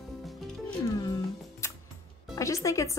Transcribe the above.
I just think it's